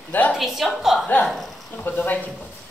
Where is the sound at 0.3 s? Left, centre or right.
Centre.